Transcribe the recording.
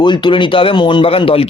গোল তুলে নিতে হবে মোহনবাগান দলকে।